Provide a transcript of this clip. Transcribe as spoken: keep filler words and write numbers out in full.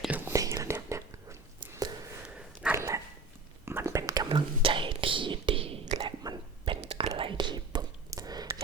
อยู่ตรงนี้แล้วเนี่ยเนี่ย นั่นแหละ มันเป็นกำลังใจที่ดีและมันเป็นอะไรที่ผม